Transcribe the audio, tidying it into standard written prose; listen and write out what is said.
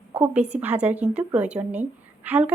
খুব বেশি ভাজার কিন্তু প্রয়োজন নেই, হালকা।